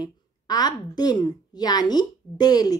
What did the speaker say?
आप दिन यानी डे।